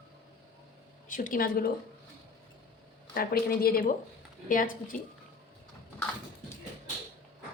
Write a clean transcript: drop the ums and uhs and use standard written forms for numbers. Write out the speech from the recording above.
শুটকি মাছগুলো। তারপর এখানে দিয়ে দেব পেঁয়াজ কুচি।